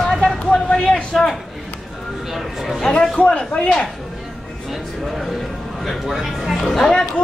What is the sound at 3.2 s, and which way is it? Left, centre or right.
Speech, left.